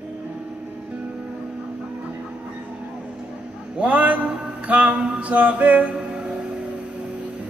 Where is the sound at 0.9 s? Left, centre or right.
Right.